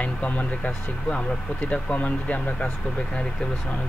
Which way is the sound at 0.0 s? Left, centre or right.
Left.